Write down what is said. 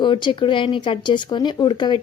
గోరుచిక్కుడుకాయని cut చేసుకొని ఉడకబెట్టి.